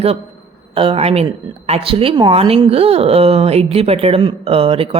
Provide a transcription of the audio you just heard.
I mean actually morning idli పెట్టడం record.